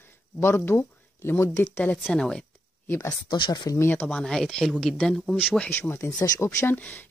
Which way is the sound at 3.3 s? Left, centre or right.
Left.